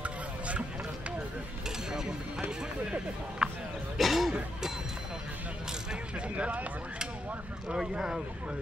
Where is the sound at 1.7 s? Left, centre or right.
Centre.